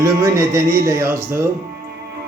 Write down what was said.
Ölümü nedeniyle yazdığım.